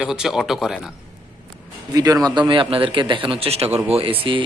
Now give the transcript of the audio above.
হচ্ছে অটো করে না। ভিডিওর মাধ্যমে আপনাদেরকে দেখানোর চেষ্টা করব এসি।